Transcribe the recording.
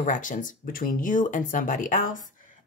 Directions between you and somebody else.